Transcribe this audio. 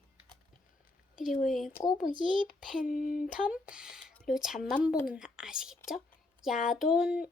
그리고 이 꼬부기, 팬텀, 그리고 잠만보는 아시겠죠? 야돈.